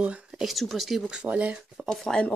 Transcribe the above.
Echt super Steelbooks vor allem auch.